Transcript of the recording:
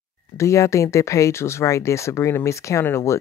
Do y'all think that Paige was right that Sabrina miscounted or what?